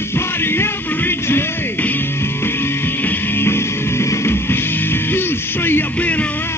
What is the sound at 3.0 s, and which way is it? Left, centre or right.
Music, left.